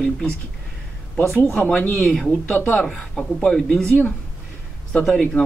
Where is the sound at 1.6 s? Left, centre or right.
Left.